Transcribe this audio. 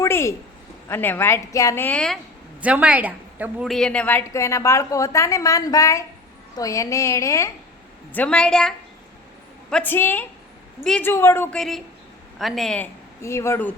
ટબુડી અને વાટક્યાને જમાડ્યા. ટબુડી અને વાટક્યો એના બાળકો હતા ને માનભાઈ, તો એને એણે જમાડ્યા. પછી બીજું વડું કરી અને એ વડું.